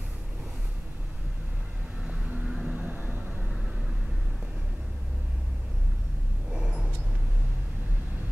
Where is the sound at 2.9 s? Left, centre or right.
Right.